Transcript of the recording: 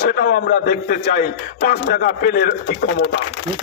সেটাও আমরা দেখতে চাই। 5 টাকা পেনের কি ক্ষমতা।